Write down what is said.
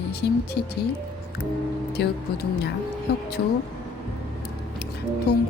심, 치직, 즉 부둥약, 혁추, 통.